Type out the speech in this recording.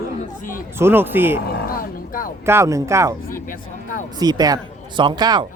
064 919 919 4829 4829